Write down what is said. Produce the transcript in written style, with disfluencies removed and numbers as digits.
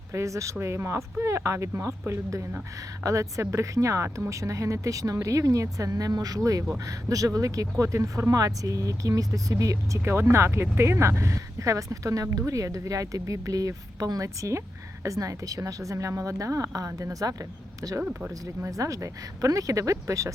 Произошли мавпи, а від мавпи людина. Але це брехня, тому що на генетичному рівні це неможливо. Дуже великий код інформації, який містить собі тільки одна клітина. Нехай вас ніхто не обдурює, довіряйте Біблії в повноті. Знаєте, що наша земля молода, а динозаври жили поруч з людьми завжди. Про них і Давид пише.